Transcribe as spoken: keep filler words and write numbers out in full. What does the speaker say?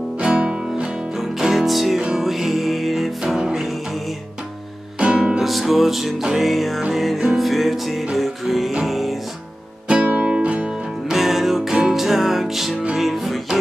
Don't get too heated for me. I'm scorching three hundred fifty degrees. Metal conduction made for you.